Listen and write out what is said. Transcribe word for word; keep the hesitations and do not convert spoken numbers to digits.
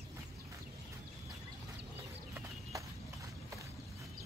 (no speech)